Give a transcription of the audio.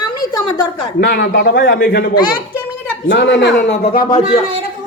সামনেই তো আমার দরকার। না না দাদা ভাই, আমি এখানে বলবো একটা মিনিট আপনি না না না না না দাদা ভাই, না না, এটা তো।